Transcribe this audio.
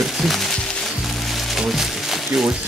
Ось такі ось.